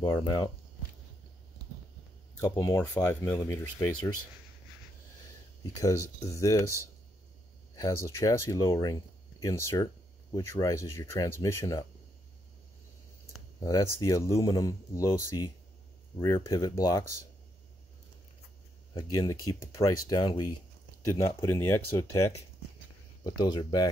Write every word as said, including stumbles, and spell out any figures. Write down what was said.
Bar mount. A couple more five millimeter spacers, because this has a chassis lowering insert which rises your transmission up. Now that's the aluminum Losi rear pivot blocks. Again, to keep the price down, we did not put in the Exotech, but those are back.